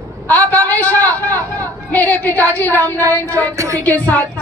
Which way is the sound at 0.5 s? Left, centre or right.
Left.